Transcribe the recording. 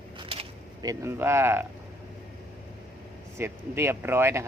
เป็นอันว่า เสร็จเรียบร้อยนะค